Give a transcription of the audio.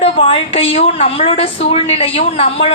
வாழ்க்கையும் நம்மளோட சூழ்நிலையும் நம்மளோட.